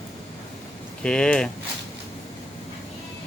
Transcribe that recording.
โอเค